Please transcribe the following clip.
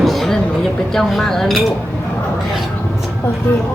หนูนั่นหนูอย่าไปจ้องมากนะลูก โอเค